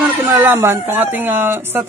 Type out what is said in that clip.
Natin malalaman kung ating